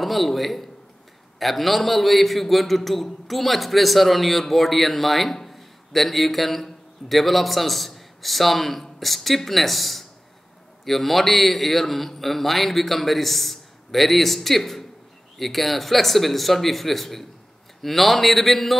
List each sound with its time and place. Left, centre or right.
0.0 s a man's voice: centre